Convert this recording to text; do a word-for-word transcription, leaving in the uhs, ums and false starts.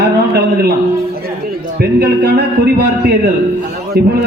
யாருனாலும் கலந்துக்கலாம். பெண்களுக்கான குறி பார்த்து எறிதல் இப்பொழுது.